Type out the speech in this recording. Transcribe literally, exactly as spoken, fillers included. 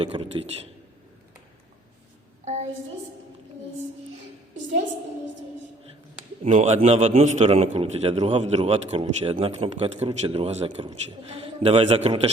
Крутить. А, здесь или здесь или здесь? Ну, одна в одну сторону крутить, а друга в другу откручує. Одна кнопка откручує, друга закручує. Давай закрутиш.